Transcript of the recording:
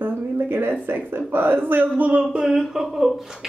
Feel me? Look at that sexy voice.